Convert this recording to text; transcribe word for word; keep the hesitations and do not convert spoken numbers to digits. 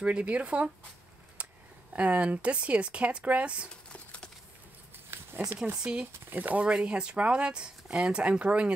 Really beautiful. And this here is cat grass. As you can see, it already has sprouted, and I'm growing it.